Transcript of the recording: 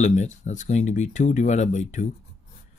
Limit, that's going to be 2 divided by 2.